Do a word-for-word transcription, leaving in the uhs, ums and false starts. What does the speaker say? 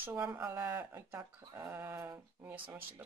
Ale i tak e, nie są jeszcze do.